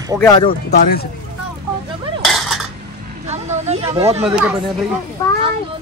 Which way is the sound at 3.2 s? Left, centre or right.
Right.